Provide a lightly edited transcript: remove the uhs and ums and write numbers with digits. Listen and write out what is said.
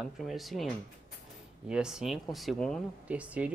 No primeiro cilindro. E assim com o segundo, terceiro.